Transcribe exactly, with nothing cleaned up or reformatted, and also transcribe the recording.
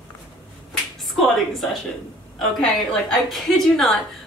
Squatting session, okay? Like, I kid you not,